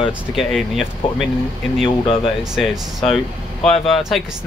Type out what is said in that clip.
Words to get in, and you have to put them in the order that it says. So either take a